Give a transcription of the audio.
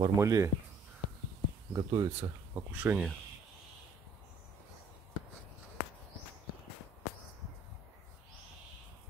Бармалея готовится покушение.